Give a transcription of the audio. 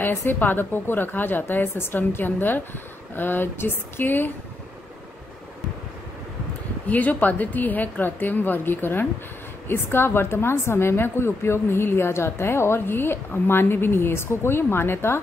ऐसे पादपों को रखा जाता है सिस्टम के अंदर जिसके ये जो पद्धति है कृत्रिम वर्गीकरण, इसका वर्तमान समय में कोई उपयोग नहीं लिया जाता है और ये मान्य भी नहीं है, इसको कोई मान्यता।